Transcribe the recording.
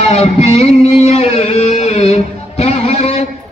बिनियल तहर।